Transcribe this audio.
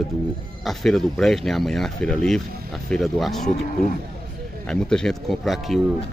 A feira do Brejo, né? Amanhã a feira livre, a feira do açougue público. Aí muita gente compra aqui o